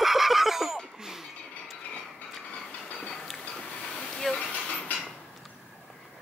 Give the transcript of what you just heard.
Thank you.